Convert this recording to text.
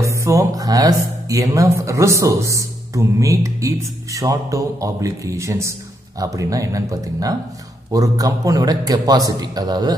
Firm has enough resource to meet its short term obligations அப்படின்னா என்னன்னு பார்த்தீங்கன்னா, ஒரு கம்பெனியோட கெப்பாசிட்டி, அதாவது